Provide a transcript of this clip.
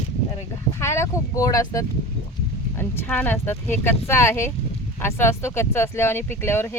तर खायला खूप गोड असतात आणि छान असतात. हे कच्चा आहे, असं असतो कच्चा असल्यावर आणि पिकल्यावर हे.